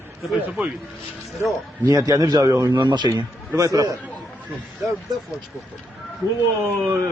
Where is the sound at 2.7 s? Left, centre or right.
Right.